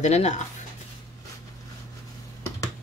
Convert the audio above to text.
Than enough.